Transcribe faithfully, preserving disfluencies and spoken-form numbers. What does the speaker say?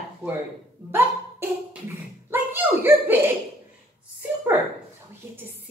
Word. B, I, G. Like you, you're big. Super. So we get to see.